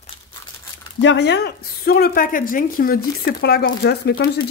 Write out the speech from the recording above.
Il n'y a rien sur le packaging qui me dit que c'est pour la Gorjuss, mais comme j'ai dit